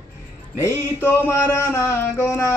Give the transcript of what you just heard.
নেই তোমার আনাগোনা।